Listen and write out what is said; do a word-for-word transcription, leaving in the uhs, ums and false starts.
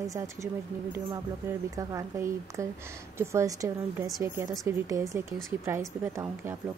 आज की जो मेरी वीडियो में आप लोग रबीका खान का ईद का जो फर्स्ट है उन्होंने ड्रेस वेयर किया था उसकी डिटेल्स लेके उसकी प्राइस भी बताऊँगी आप लोग।